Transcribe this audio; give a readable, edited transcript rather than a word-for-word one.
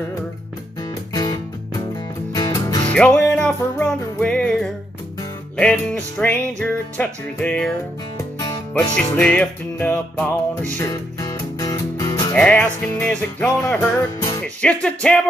Showing off her underwear, letting a stranger touch her there. But she's lifting up on her shirt, asking, is it gonna hurt? It's just a temporary.